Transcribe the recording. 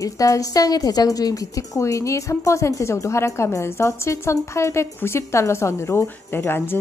일단 시장의 대장주인 비트코인이 3% 정도 하락하면서 7,890달러 선으로 내려앉은